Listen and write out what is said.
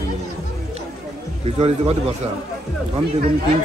भिक्टोरी चाहिँ कति वर्ष? कम्तीको पनि।